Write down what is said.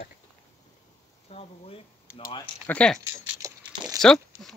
Probably. Not. Okay. So,